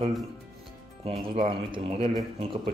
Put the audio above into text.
Fel, cum am văzut la anumite modele, încăpăceală.